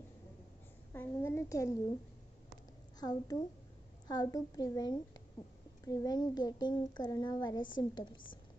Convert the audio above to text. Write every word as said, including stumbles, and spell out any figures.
I'm gonna tell you how to how to prevent prevent getting coronavirus symptoms.